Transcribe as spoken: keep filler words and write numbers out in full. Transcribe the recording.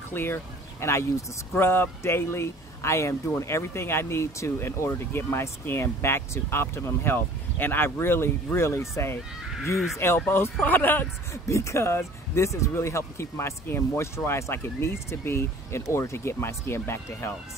Clear, and I use the scrub daily. I am doing everything I need to in order to get my skin back to optimum health. And I really, really say use Elbo's products because this is really helping keep my skin moisturized like it needs to be in order to get my skin back to health.